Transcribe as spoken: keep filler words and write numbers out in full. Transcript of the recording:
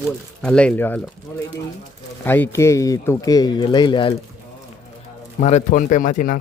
હા, લઈ લ્યો, હાલો. હા, ઈ કે ઈ તું કે ઈ લઈ લે, હાલ. મારે ફોન પે માંથી નાખ.